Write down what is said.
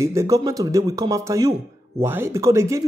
The government of the day will come after you. Why? Because they gave you